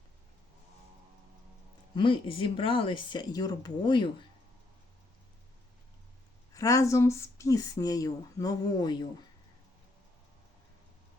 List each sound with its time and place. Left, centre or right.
2.0 s speech: left
6.5 s speech: centre